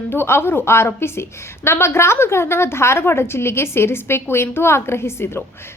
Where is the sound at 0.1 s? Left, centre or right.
Left.